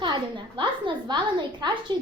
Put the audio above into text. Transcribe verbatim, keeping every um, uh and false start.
Михайлівна, вас назвали найкращою.